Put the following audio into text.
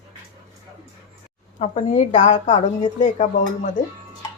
आपण ही डाळ काढून घेतली एका बाउलमध्ये.